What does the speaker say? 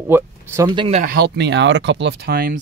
Something that helped me out a couple of times.